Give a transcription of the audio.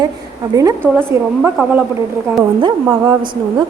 அப்படின்னு துளசி ரொம்ப கவலைப்பட்டுட்டு இருக்காங்க. வந்து மகாவிஷ்ணு வந்து.